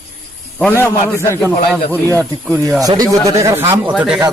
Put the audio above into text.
অনেক মানুষ এখানে কাজ করিয়া ঠিক করিয়া। সঠিক যত টাকার খাম অত টাকা।